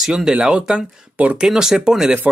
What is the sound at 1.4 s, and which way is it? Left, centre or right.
Speech, centre.